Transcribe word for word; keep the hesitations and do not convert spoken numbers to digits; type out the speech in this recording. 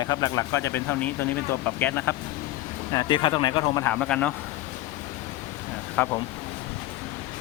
ครับหลักๆก็จะเป็นเท่านี้ตัวนี้เป็นตัวปรับแก๊สนะครับ อ่าติดขัดตรงไหนก็โทรมาถามแล้วกันเนาะ อ่าครับผม